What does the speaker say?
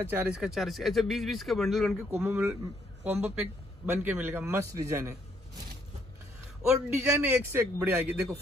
4 इसका, 4 इसका, ऐसे 20-20 के बंडल बन के कॉम्बो पैक बन के मिलेगा। मस्त डिजाइन है और डिजाइन एक से एक बढ़िया आएगी। देखो।